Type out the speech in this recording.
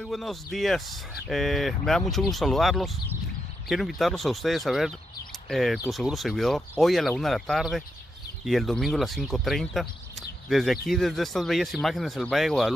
Muy buenos días, me da mucho gusto saludarlos. Quiero invitarlos a ustedes a ver Tu Seguro Servidor hoy a la 1 de la tarde y el domingo a las 5:30. Desde aquí, desde estas bellas imágenes del Valle de Guadalupe.